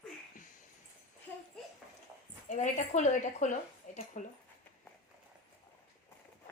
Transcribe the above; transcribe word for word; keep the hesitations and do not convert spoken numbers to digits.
এবার এটা খোলো, এটা খোলো, এটা খোলো।